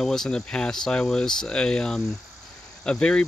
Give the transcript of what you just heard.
I was in the past. I was a very